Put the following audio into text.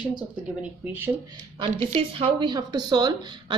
Of the given equation, and this is how we have to solve. And